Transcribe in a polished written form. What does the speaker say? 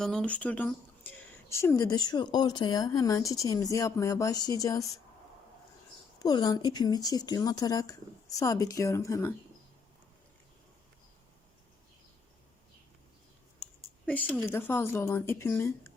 Oluşturdum. Şimdi de şu ortaya hemen çiçeğimizi yapmaya başlayacağız. Buradan ipimi çift düğüm atarak sabitliyorum hemen. Ve şimdi de fazla olan ipimi